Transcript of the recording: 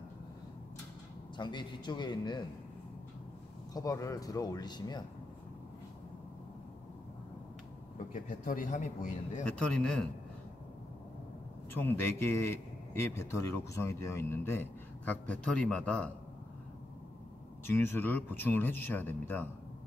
장비 뒤쪽에 있는 커버를 들어 올리시면 이렇게 배터리 함이 보이는데요. 배터리는 총 4개의 배터리로 구성이 되어 있는데 각 배터리마다 증류수를 보충을 해 주셔야 됩니다.